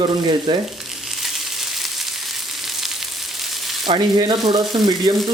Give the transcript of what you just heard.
करून घ्यायचं आहे. आणि हे ना थोडंसं मीडियम टू